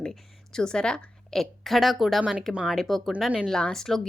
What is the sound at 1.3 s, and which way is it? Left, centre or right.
A woman's voice, centre.